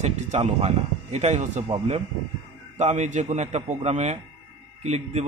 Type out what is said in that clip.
সেটটি চালু হয় না, এটাই হচ্ছে প্রবলেম। তো আমি যে কোনো একটা প্রোগ্রামে ক্লিক দিব।